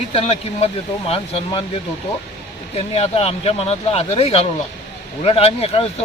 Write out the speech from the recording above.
त्यांना किंमत देतो, मान सन्मान देत होतो, तर त्यांनी आता आमच्या मनातला आदरही घालवला. उलट आम्ही एका वेळेस.